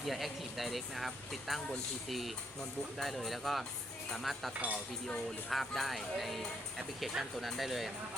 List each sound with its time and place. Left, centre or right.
0.0 s speech: centre
4.5 s speech: right
5.5 s speech: centre